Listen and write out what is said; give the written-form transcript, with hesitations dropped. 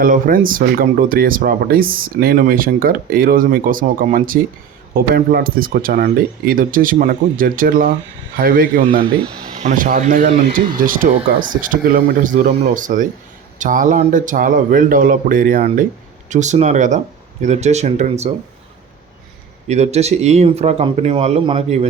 Hello friends, welcome to 3S Properties. నేను మీ శంకర్. ఈరోజు మీకోసం ఒక మంచి ఓపెన్ ప్లాట్స్ తీసుకొచ్చానండి. ఇది వచ్చేసి మనకు జడ్చర్ల హైవేకి ఉందండి. మన షాద్నగర్ నుంచి జస్ట్ ఒక 60 కిలోమీటర్స్ దూరంలో వస్తుంది. చాలా అంటే చాలా well developed area అండి. చూస్తున్నారు కదా, ఇది వచ్చేసి ఎంట్రన్స్. ఇది వచ్చేసి ఈ ఇన్ఫ్రా కంపెనీ వాళ్ళు మనకి.